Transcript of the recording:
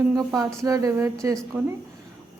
ఇంకా పార్ట్స్లో డివైడ్ చేసుకొని.